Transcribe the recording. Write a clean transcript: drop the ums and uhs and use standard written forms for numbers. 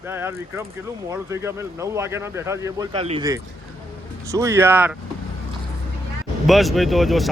બે યાર વિક્રમ, કેટલું મોડું થઈ ગયું. અમે 9 વાગ્યાના બેઠા છીએ, બોલતા લીધે શું યાર. બસ ભાઈ, તો જો.